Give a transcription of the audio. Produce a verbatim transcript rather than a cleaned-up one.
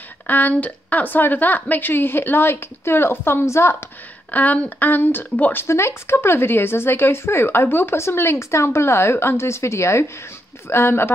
And outside of that, make sure you hit like, do a little thumbs up, um, and watch the next couple of videos as they go through. I will put some links down below under this video um, about